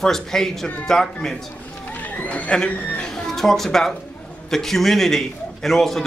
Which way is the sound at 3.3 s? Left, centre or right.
Centre.